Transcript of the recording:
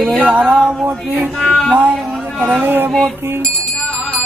யாரா போற்றி, நாராயண கடலே போற்றி.